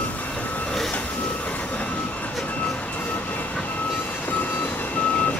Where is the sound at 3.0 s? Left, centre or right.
Left.